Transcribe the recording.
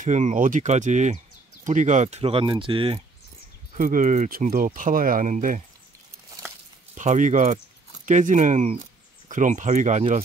틈 어디까지 뿌리가 들어갔는지 흙을 좀 더 파봐야 아는데, 바위가 깨지는 그런 바위가 아니라서.